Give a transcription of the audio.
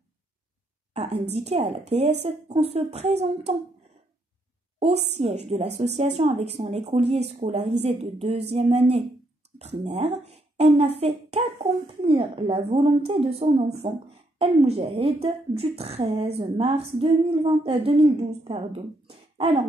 A indiqué à l'APS qu'en se présentant au siège de l'association avec son écolier scolarisé de deuxième année primaire, elle n'a fait qu'accomplir la volonté de son enfant, El Moujahid, du 13 mars 2012. Pardon. Alors,